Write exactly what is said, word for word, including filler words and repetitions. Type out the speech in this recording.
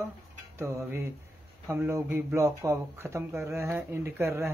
तो अभी हम लोग भी ब्लॉग को अब ख़त्म कर रहे हैं, एंड कर रहे हैं।